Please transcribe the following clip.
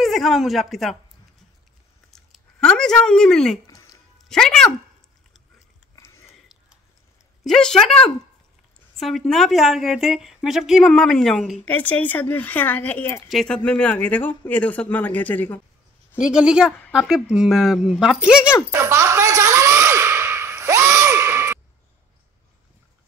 दिखावा मुझे आपकी तरह। हाँ मैं जाऊंगी मिलने। Shut up, just shut up. सब इतना प्यार करते, मैं सबकी मम्मा बन जाऊंगी। चेरी सदमे में आ गई है। चेरी सदमे में आ गई, देखो ये देखो सदमा लग गया चेरी को। ये गली क्या आपके बाप की है क्या? बाप पे जाना नहीं।